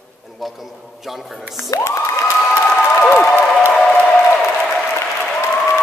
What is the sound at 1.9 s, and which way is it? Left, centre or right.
Cheering, left.